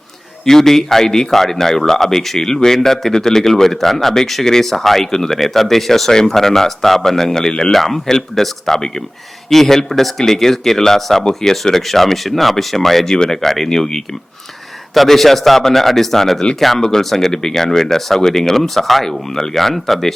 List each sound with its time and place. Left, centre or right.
0.4 s a man's voice: centre
7.7 s a man's voice: centre
13.1 s speech: centre
13.4 s a man's voice: centre